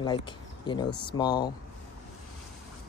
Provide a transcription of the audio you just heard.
Like, you know, small.